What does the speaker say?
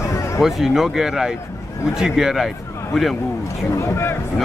Bikɔs yu nɔ gɛt rayt, wetin yu gɛt rayt, put dɛn go wit yu. Yu nɔ.